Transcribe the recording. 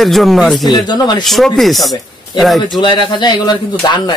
জন্য আর কি, জন্য মানে শোপিস এভাবে ঝুলাই রাখা যায়। এগুলোর কিন্তু দাম নাই।